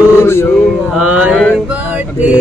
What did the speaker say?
you.